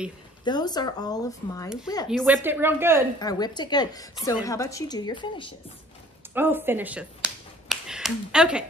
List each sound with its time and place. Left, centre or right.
0.5 s a woman's voice: centre
2.0 s a woman's voice: centre
3.2 s a woman's voice: centre
6.3 s speech: centre